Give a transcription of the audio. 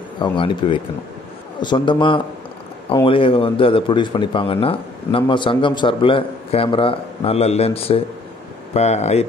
அவங்க அனுப்பி வைக்கணும். சொந்தமாக அவங்களே வந்து அதை ப்ரொடியூஸ் பண்ணிப்பாங்கன்னா நம்ம சங்கம் சார்பில் கேமரா, நல்ல லென்ஸு, ஐ.